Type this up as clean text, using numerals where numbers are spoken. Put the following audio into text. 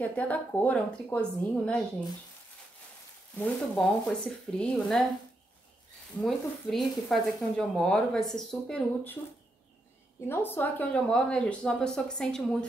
Até da cor, é um tricôzinho, né, gente? Muito bom com esse frio, né? Muito frio que faz aqui onde eu moro, vai ser super útil. E não só aqui onde eu moro, né, gente? Sou uma pessoa que sente muito.